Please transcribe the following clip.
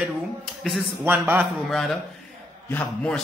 Bedroom. This is one bathroom rather. You have more.